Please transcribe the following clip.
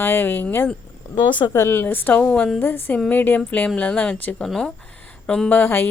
காய வைங்க. தோசைக்கல் ஸ்டவ் வந்து மீடியம் ஃப்ளேமில் தான் வச்சுக்கணும். ரொம்ப ஹை.